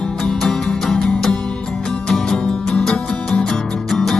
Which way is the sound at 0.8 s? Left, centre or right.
Centre.